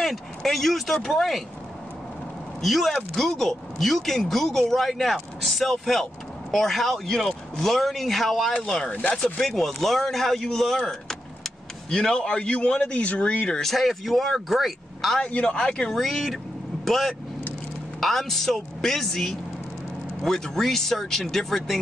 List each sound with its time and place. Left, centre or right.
0.0 s speech: centre
2.6 s speech: centre
8.8 s speech: left
9.4 s speech: centre; by 13.5 s left
13.5 s speech: centre
15.4 s speech: centre
16.0 s speech: centre